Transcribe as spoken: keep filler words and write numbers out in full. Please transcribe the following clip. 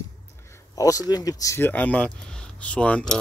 Außerdem gibt es hier einmal so ein